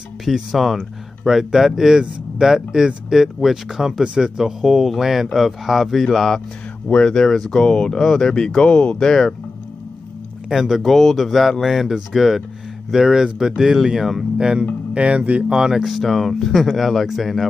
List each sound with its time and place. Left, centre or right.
0.2 s speech: centre
1.2 s speech: centre
4.0 s speech: right
4.4 s speech: centre
6.1 s speech: centre
6.9 s speech: left
7.2 s speech: centre
10.5 s speech: centre; by 15.4 s right
15.4 s speech: centre